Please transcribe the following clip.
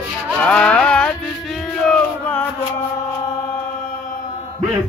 Àti Ṣílò máa bọ̀. Bí.